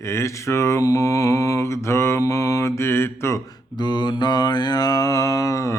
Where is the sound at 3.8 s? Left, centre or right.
Left.